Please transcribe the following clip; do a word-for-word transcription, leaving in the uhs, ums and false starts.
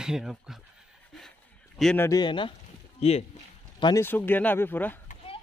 आपको। ये नदी है ना, ये पानी सूख गया ना अभी पूरा।